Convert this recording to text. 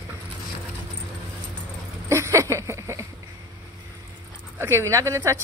Okay, we're not gonna touch.